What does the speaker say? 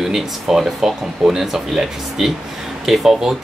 Units for the four components of electricity. Okay, for voltage.